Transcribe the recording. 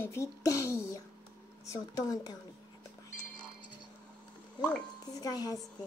Every day. So don't tell me I have to buy it. Oh, this guy has